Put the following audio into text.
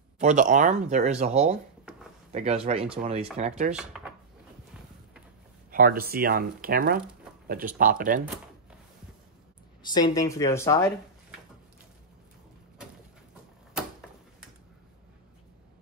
For the arm, there is a hole that goes right into one of these connectors. Hard to see on camera, but just pop it in. Same thing for the other side.